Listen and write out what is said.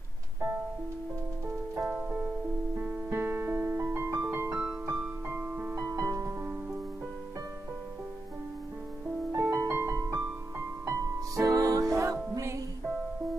So help me.